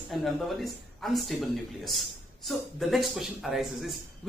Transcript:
and another one is unstable nucleus. So the next question arises is,